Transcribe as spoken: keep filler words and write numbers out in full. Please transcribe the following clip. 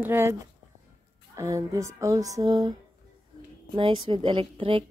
And this also nice with electric.